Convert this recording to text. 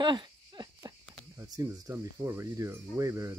I've seen this done before, but you do it way better.